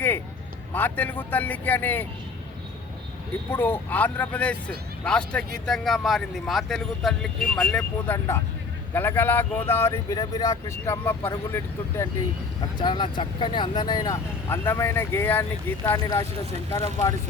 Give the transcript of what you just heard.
మా తెలుగు తల్లికి అని ఇప్పుడు ఆంధ్రప్రదేశ్ రాష్ట్ర గీతంగా మారింది. మా తెలుగు తల్లికి మల్లెపూదండ, గలగల గోదావరి బిరబిరా కృష్ణమ్మ పరుగులెడుతుంటే అంటే చాలా చక్కని అందమైన గేయాన్ని గీతాన్ని రాసిన శంకరంబాడి.